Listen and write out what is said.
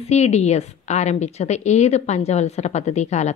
ICDS ആരംഭിച്ചത് ഏത് പഞ്ചവത്സര പദ്ധതി കാലത്താണ്?